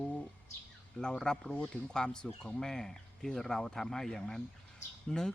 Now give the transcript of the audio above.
เรารับรู้ถึงความสุขของแม่ที่เราทำให้อย่างนั้น นึก